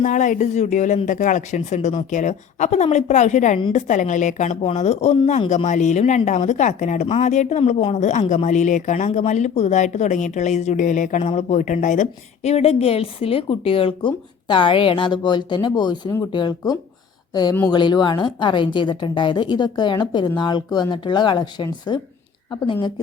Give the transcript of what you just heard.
നാളായിട്ട് സ്റ്റുഡിയോയിൽ എന്തൊക്കെ കളക്ഷൻസ് ഉണ്ട് നോക്കിയാലോ. അപ്പോൾ നമ്മൾ ഇപ്രാവശ്യം രണ്ട് സ്ഥലങ്ങളിലേക്കാണ് പോണത്. ഒന്ന് അങ്കമാലിയിലും രണ്ടാമത് കാക്കനാടും. ആദ്യമായിട്ട് നമ്മൾ പോണത് അങ്കമാലിയിലേക്കാണ്. അങ്കമാലിയിൽ പുതുതായിട്ട് തുടങ്ങിയിട്ടുള്ള ഈ സ്റ്റുഡിയോയിലേക്കാണ് നമ്മൾ പോയിട്ടുണ്ടായത്. ഇവിടെ ഗേൾസിൽ കുട്ടികൾക്കും താഴെയാണ്, അതുപോലെ തന്നെ ബോയ്സിനും കുട്ടികൾക്കും മുകളിലുമാണ് അറേഞ്ച് ചെയ്തിട്ടുണ്ടായത്. ഇതൊക്കെയാണ് പെരുന്നാൾക്ക് വന്നിട്ടുള്ള കളക്ഷൻസ്. അപ്പോൾ നിങ്ങൾക്ക്